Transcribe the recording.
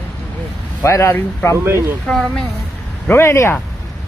Where are you from? Romania. From Romania. Romania.